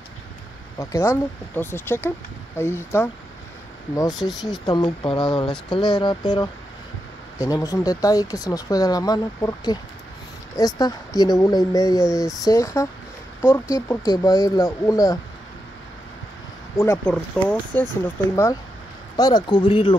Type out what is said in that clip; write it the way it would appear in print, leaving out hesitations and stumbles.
Va quedando. Entonces chequen, ahí está. No sé si está muy parado la escalera, pero tenemos un detalle que se nos fue de la mano porque esta tiene 1.5 de ceja. ¿Por qué? Porque va a ir la una por 12, si no estoy mal, para cubrir lo